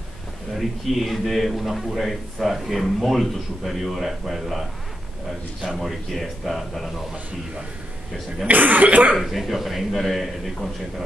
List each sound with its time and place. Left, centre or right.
0.6 s a man's voice: centre
8.5 s speech: right
9.1 s a man's voice: centre